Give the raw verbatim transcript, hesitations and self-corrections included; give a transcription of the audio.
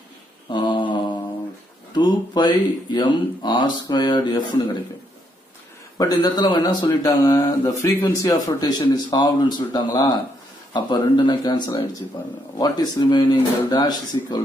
Two pi m r squared எஃப்னு கிடைக்கும். But இந்த இடத்துல அவங்க என்ன சொல்லிட்டாங்க? The frequency of rotation is ஹாஃப்னு சொல்லிட்டாங்களா? அப்ப ரெண்டுனா கேன்சல் ஆயிடுச்சு பாருங்க. What is remaining? L dash is equal.